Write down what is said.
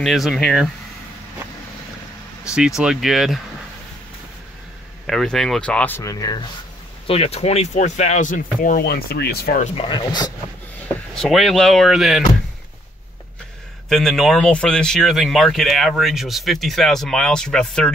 Nism here. Seats look good. Everything looks awesome in here. It's like a 24,413 as far as miles. So way lower than the normal for this year. I think market average was 50,000 miles for about 30